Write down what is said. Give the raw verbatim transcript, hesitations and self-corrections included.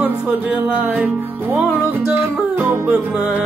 For dear life, won't look down, I open my